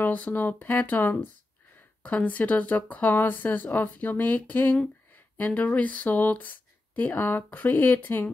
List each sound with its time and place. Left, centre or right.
0.0 s speech: left